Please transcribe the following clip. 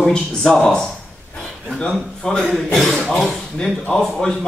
Zrobić za was. Und dann fordert der Jesus auf, nehmt auf euch.